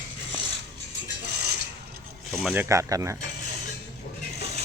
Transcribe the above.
ชมบรรยากาศกันนะฮะ